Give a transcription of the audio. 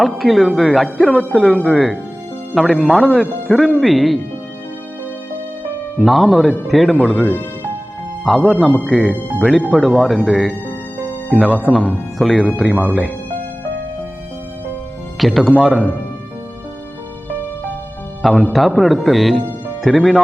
வாழ்க்கையிலிருந்து, அக்கிரமத்திலிருந்து நம்முடைய மனது திரும்பி நாம் அவரை தேடும் பொழுது அவர் நமக்கு வெளிப்படுவார் என்று இந்த வசனம் சொல்லுகிறது. பிரியமானவர்களே, கெட்டகுமாரன் அவன் தகப்பனிடத்தில் திரும்பினான்.